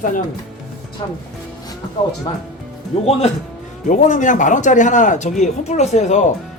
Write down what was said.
14년 참 아까웠지만 요거는 그냥 10,000원짜리 하나 저기 홈플러스에서.